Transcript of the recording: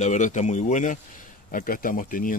La verdad está muy buena. Acá estamos teniendo.